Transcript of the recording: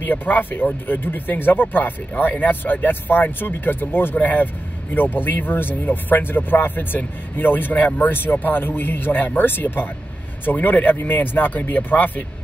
Be a prophet or do the things of a prophet. All right, and that's fine too, because the Lord's going to have, you know, believers and, you know, friends of the prophets, and, you know, he's going to have mercy upon who he's going to have mercy upon. So we know that every man's not going to be a prophet.